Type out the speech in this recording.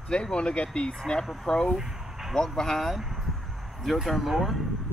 Today we're going to look at the Snapper Pro walk behind zero turn mower.